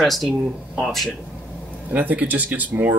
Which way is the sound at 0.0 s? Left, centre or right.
Centre.